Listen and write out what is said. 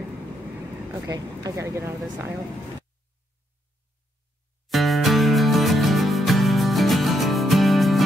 Okay, I gotta get out of this aisle.